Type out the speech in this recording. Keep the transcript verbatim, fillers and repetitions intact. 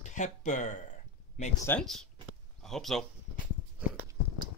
Pepper. Makes sense? I hope so.